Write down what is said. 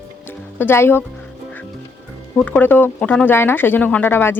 তো যাই হোক, হুট করে তো ওঠানো যায় না, সেই জন্য ঘন্টাটা বাজিয়ে।